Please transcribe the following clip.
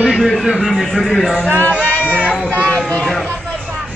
Di queste naturalmente arriveranno le auto d'epoca.